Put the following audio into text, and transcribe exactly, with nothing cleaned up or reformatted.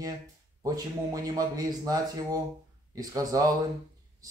Почему мы не могли знать его? И сказал им: